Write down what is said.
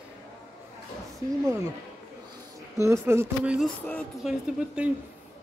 Sim, mano. Tô gostando também do Santos, faz tempo tem.